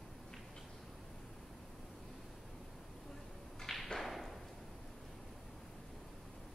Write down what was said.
What?